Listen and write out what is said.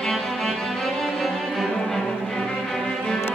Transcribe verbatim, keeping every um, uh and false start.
(no speech)